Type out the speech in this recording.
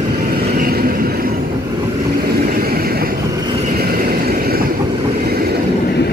(no speech)